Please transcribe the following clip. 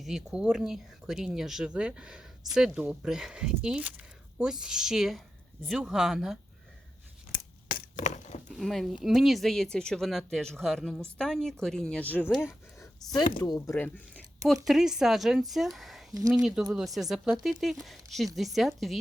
Корні, коріння живе, все добре. І ось ще зюгана. Мені здається, що вона теж в гарному стані, коріння живе, все добре. По три саджанця мені довелося заплатити 68.